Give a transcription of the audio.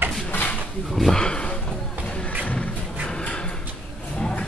Kolla.